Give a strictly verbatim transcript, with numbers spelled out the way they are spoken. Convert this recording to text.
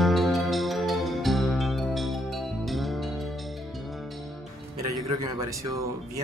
Mira, yo creo que me pareció bien.